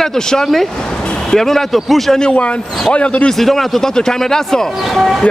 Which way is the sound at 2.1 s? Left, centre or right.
Left.